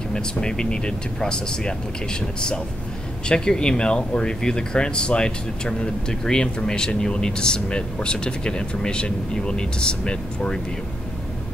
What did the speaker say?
Documents may be needed to process the application itself. Check your email or review the current slide to determine the degree information you will need to submit or certificate information you will need to submit for review.